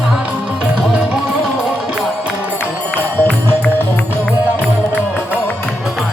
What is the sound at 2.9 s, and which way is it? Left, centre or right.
Music, centre.